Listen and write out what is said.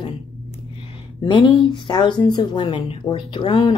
Many thousands of women were thrown